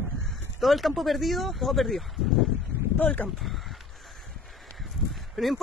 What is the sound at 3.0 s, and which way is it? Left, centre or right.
Speech, left.